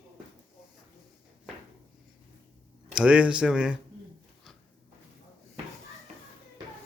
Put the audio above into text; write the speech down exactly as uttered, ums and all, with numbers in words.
다 되셨어요, 어머니?